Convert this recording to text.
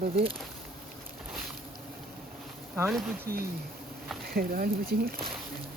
இது ராணிப்பூச்சி. ராணி பூச்சி.